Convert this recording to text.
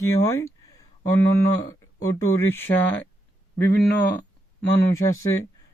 কি হয়, অন্য অন্য অটো রিক্সা বিভিন্ন মানুষ আছে।